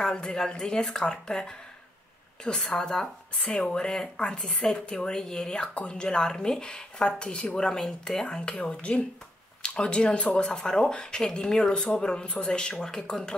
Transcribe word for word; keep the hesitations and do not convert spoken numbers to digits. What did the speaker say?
Calze, calzini e scarpe. Sono stata sei ore, anzi sette ore ieri a congelarmi, infatti sicuramente anche oggi. Oggi non so cosa farò, cioè di mio lo so, però non so se esce qualche contratto.